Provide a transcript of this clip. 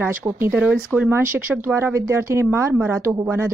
રાજકોટની the royal સ્કૂલમાં શિક્ષક દ્વારા વિદ્યાર્થીને માર મરાતો હોવાના.